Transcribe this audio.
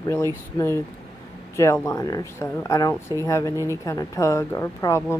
Really smooth gel liner, so I don't see having any kind of tug or problem.